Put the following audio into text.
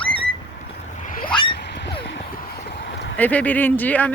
Efe birinci.